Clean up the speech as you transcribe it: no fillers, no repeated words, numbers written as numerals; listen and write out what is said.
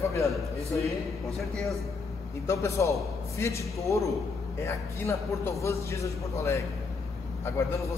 Fabiano? É isso aí? Com certeza. Então, pessoal, Fiat Toro é aqui na Portovans Diesel de Porto Alegre. Aguardamos